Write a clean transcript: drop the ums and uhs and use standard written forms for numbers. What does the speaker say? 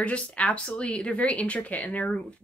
They're just absolutely, they're very intricate and they're